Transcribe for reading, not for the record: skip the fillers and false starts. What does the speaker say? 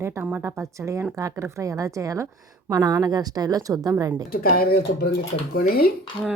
టమాటా పచ్చడి అండ్ కాకర ఫ్రై ఎలా చేయాలో మా నాన్నగారి స్టైల్లో చూద్దాం రండి. కాకరకాయలు శుభ్రంగా కడుక్కొని.